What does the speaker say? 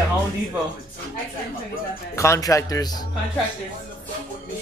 Home Depot. I can't show you that bad. Contractors. Contractors.